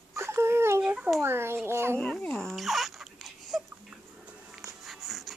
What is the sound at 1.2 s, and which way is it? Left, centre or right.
Speech, right.